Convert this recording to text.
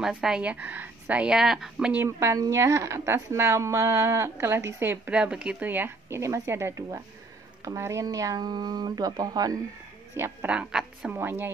Saya menyimpannya atas nama keladi zebra begitu ya. Ini masih ada dua. Kemarin yang dua pohon siap berangkat semuanya.